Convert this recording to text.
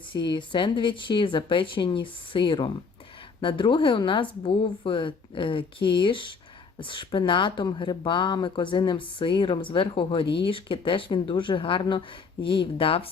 Ці сендвічі запечені з сиром. На друге у нас був кіш з шпинатом, грибами, козиним сиром, зверху горішки. Теж він дуже гарно їй вдався.